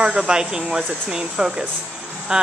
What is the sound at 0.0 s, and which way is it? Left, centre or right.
Speech, centre.